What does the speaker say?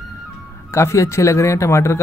काफ़ी अच्छे लग रहे हैं। टमाटर का।